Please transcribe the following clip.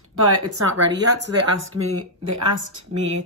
But it's not ready yet. So they asked me